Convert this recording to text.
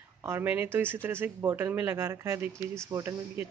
और मैंने तो इसी तरह से एक बॉटल में लगा रखा है, देख लीजिए इस बॉटल में भी।